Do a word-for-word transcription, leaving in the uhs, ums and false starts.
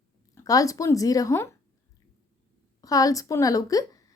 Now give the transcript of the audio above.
கால் spoon ஜீரகம், கால் spoon அளவுக்கு.